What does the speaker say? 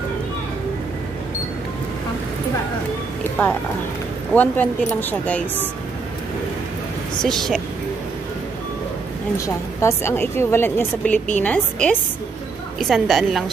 120 lang siya, guys. Sishe. Yan siya. Tapos, ang equivalent niya sa Pilipinas is 100 lang.